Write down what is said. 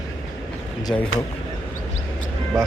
যাই হোক।